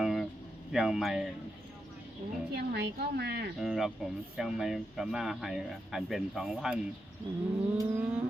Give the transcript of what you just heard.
เชียงใหม่ โอ้เชียงใหม่ก็มา ครับผมเชียงใหม่ก็มาให้เป็น2,000 อืม